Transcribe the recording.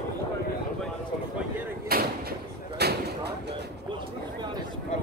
But yet again, what's really bad is.